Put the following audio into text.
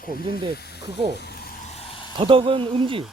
이런 데 크고, 더덕은 음지.